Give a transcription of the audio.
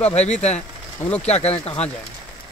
पूरा भयभीत हैं हम लोग, क्या करें, कहाँ जाएं।